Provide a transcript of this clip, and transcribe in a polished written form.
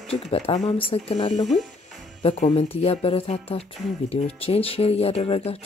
እጅግ በጣም አመሰግናለሁኝ። በ comment እያበረታታችሁኝ፣ ቪዲዮዎቼን share እያደረጋችሁ።